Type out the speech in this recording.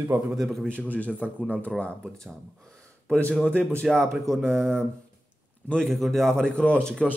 Però il primo tempo che finisce così senza alcun altro lampo, diciamo. Poi il secondo tempo si apre con noi che continuiamo a fare i cross, cross.